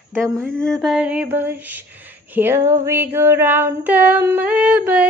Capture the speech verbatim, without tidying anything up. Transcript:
The mulberry bush, here we go round the mulberry.